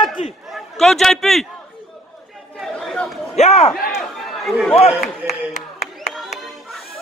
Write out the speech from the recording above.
Go JP! Ja! Wat?